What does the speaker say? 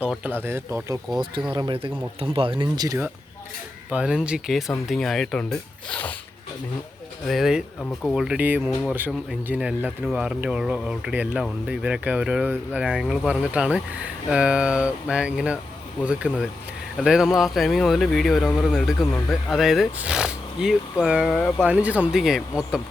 Total, അതായത് total cost എന്ന് പറയുമ്പോഴത്തേക്ക് മൊത്തം 15 രൂപ, 15K something ആയിട്ടുണ്ട്. അതായത് നമുക്ക് ഓൾറെഡി 3 വർഷം എൻജിൻ എല്ലാത്തിനും വാറണ്ടി ഓൾറെഡി എല്ലാം ഉണ്ട്. ഇവരൊക്കെ ഓരോ ന്യായങ്ങൾ പറഞ്ഞിട്ടാണ് ഇങ്ങനെ ഒതുക്കുന്നത്. അതായത് നമ്മൾ ആ ടൈമിങ് മുതൽ വീഡിയോ ഓരോന്നോരോന്ന് എടുക്കുന്നുണ്ട്. അതായത് ഈ 15 സംതിങ് ആയി മൊത്തം.